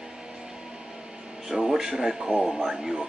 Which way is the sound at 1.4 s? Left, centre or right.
Centre.